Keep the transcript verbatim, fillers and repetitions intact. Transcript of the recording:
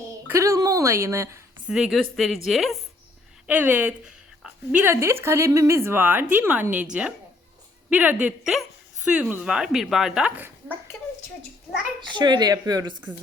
Kırılma olayını size göstereceğiz. Evet. Bir adet kalemimiz var, değil mi anneciğim? Bir adet de suyumuz var, bir bardak. Bakın çocuklar. Şöyle yapıyoruz kızlar.